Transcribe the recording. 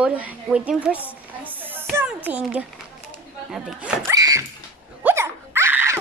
Waiting for something. Nothing. What the? Ah!